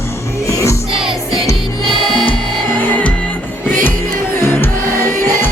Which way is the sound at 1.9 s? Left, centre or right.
Centre.